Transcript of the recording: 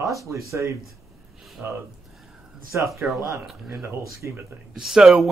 Possibly saved South Carolina in the whole scheme of things. So.